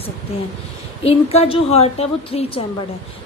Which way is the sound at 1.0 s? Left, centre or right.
Left.